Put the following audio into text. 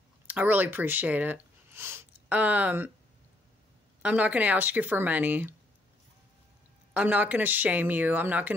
I really appreciate it. I'm not going to ask you for money. I'm not going to shame you. I'm not going